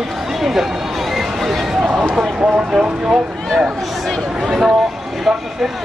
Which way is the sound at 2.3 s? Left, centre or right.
Right.